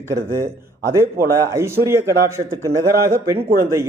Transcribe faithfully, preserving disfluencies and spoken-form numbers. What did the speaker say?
இருக்கிறது. அதே போல ஐஸ்வர்ய கடாட்சத்துக்கு நிகராக பெண் குழந்தை.